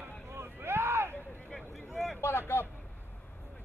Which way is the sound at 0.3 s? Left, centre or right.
Right.